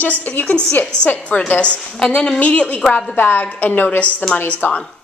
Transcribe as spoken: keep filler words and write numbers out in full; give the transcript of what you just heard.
Just, you can see it, sit for this, and then immediately grab the bag and notice the money's gone.